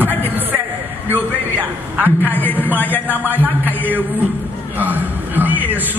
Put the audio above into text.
Nim sɛ nea ɔbɛwie a, anka yɛnim a yɛnam a na anka yɛrewu. Ne yɛsu.